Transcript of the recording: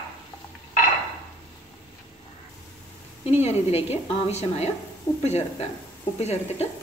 ഇനി ഞാനിതിലേക്ക് ആവശ്യമായ ഉപ്പ് ചേർക്കുകയാണ്. ഉപ്പ് ചേർത്തിട്ട്